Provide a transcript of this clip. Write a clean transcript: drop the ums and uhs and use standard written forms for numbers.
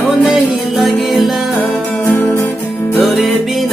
नहीं लगेला तोरे बिना।